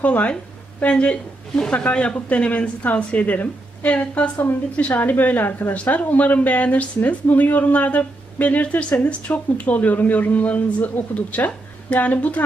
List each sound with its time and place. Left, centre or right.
0.3 s a woman's voice: left
4.9 s a woman's voice: left